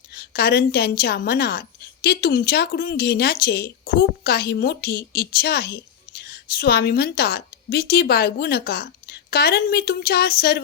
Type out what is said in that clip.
कारण त्यांच्या मनात ते तुमच्याकडून घेण्याचे खूप काही मोठी इच्छा आहे. स्वामी म्हणतात, भीती बाळगू नका, कारण मी तुमच्या सर्व.